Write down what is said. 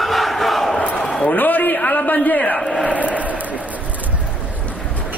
Onori alla bandiera!